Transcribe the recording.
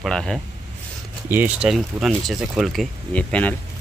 पड़ा है। ये स्टीयरिंग पूरा नीचे से खोल के ये पैनल।